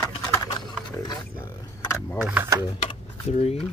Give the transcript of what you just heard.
There's the Mazda 3.